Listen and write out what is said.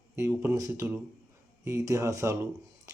ఈ ఉపనిషత్తులు, ఈ ఇతిహాసాలు.